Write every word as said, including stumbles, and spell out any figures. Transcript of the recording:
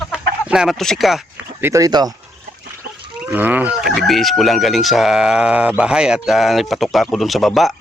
Na, matusik ka. Dito, dito. Hmm, kabibihis ko lang galing sa bahay at ah, nagpatuka ako dun sa baba.